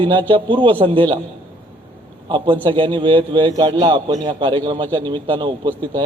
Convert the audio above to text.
दिनाच्या पूर्वसंध्येला आपण सगळ्यांनी वेळेत वेळ काढला, आपण या कार्यक्रमाच्या निमित्तानं उपस्थित आहे.